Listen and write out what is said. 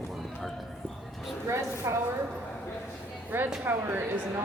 Red Power. Red Power is not.